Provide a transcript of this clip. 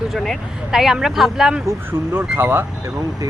দুজনের, তাই আমরা ভাবলাম খুব সুন্দর খাওয়া এবং।